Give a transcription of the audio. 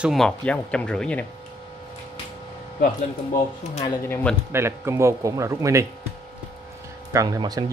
Số 1 giá 150 nha anh em. Rồi lên combo số 2 lên cho anh em mình. Đây là combo cũng là rút mini. Cần thì màu xanh.